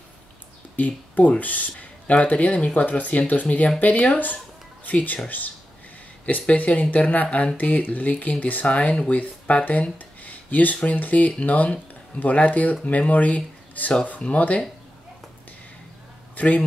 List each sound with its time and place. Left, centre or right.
0.7 s speech: left
6.5 s speech: left
7.5 s speech: left
8.7 s speech: left
9.9 s a sound: left
10.8 s speech: left
16.3 s a man's voice: left